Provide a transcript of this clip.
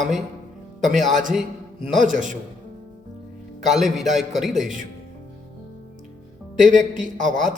તમે આજે ન જશો, કાલે વિદાય કરી દઈશું. તે વ્યક્તિ આ વાત